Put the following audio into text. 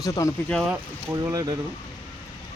തണുപ്പിക്കാതെ കോഴികളെ ഇടരുത്.